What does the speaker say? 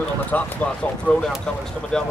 On the top spots, all throwdown colors coming down.